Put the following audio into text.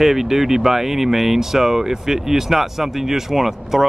Heavy duty by any means, so if it's not something you just want to throw